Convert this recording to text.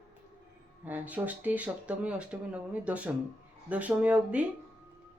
হ্যাঁ, ষষ্ঠী, সপ্তমী, অষ্টমী, নবমী, দশমী, দশমী অবধি।